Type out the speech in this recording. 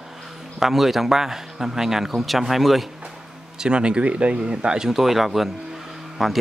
30 tháng 3 năm 2020. Trên màn hình quý vị đây, hiện tại chúng tôi là vườn hoàn thiện.